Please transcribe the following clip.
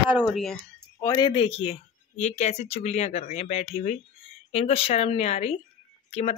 हो रही है। और ये देखिए ये कैसी चुगलियां कर रही हैं बैठी हुई, इनको शर्म नहीं आ रही कि।